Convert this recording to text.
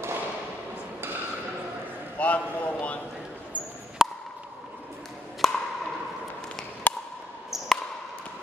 5-4-1.